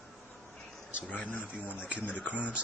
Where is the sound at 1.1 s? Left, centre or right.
Left.